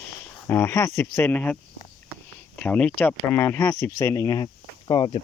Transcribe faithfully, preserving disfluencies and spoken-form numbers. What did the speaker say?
อ่าห้าสิบเซนนะครับ แถวนี้จะประมาณ ห้าสิบ เซนเองนะครับ ก็จะ